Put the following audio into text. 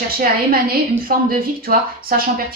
Chercher à émaner une forme de victoire, sachant